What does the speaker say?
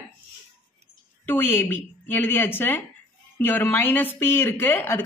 2ab எழுதியாச்சு. இங்கே ஒரு மைனஸ் பி இருக்குது, அதுக்கு.